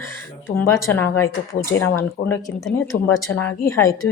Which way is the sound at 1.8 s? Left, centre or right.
Left.